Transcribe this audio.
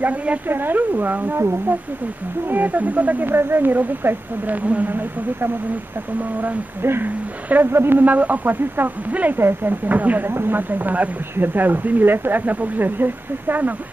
Ja jeszcze czułam tu. No, to takie tylko. Nie, to tylko takie wrażenie. Rogówka jest podrażniona, no i powieka może mieć taką małą rankę. Teraz zrobimy mały okład. Justa, wylej tę esencję na środek i umaczaj watę. Matko święta, łzy mi lecą jak na pogrzebie. Przestaną.